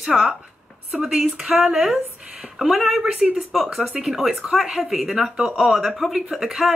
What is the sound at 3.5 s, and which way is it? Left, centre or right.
A woman's voice, centre.